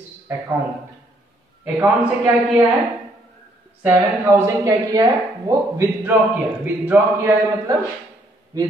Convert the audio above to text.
Account, account से क्या किया है, 7,000 क्या किया है, वो विथड्रॉ किया है। विथड्रॉ किया है मतलब।